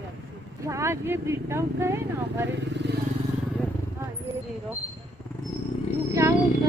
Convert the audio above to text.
यहाँ ये print out का है ना हमारे, हाँ, ये जेरोक्स। तो क्या होता?